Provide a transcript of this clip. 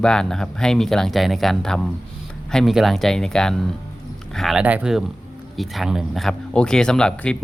บ้านนะครับ ให้มีกำลังใจในการทำให้มีกำลังใจในการ หารายได้เพิ่มอีกทางหนึ่งนะครับ โอเคสำหรับคลิป